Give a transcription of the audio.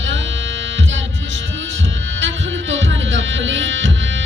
যার ফুসফুস এখন পোকার দখলে।